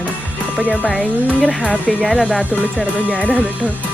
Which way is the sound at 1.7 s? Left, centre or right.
Left.